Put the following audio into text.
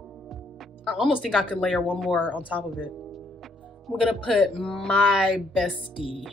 I almost think I could layer one more on top of it. I'm gonna put My Bestie.